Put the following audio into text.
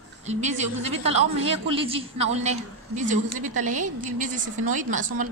ال basioccipital، ما هي كل دي إحنا قلناها basioccipital اهي، دي ال basisphenoid مقسومة.